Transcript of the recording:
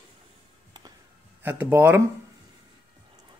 At the bottom.